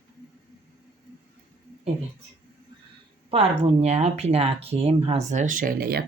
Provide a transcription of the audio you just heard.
Evet. Barbunya pilakim hazır. Şöyle yap.